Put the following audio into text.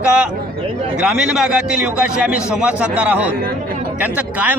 का ग्रामीण भागातील युवकाशी आम्ही संवाद साधणार आहोत. त्यांचं काय?